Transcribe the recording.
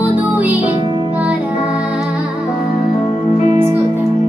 E parar. Escuta.